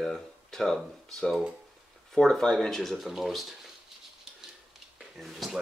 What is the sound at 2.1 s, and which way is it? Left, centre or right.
Speech, centre.